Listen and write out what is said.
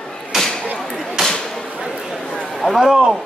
Álvaro.